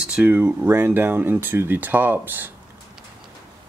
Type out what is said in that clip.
Two ran down into the tops.